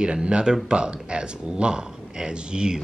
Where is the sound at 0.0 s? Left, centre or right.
Right.